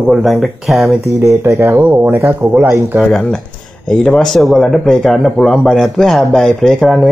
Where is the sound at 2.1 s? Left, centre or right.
Right.